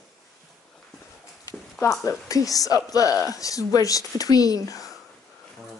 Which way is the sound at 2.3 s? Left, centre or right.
Left.